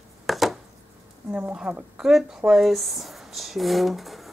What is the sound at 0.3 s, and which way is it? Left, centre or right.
Chopping, centre.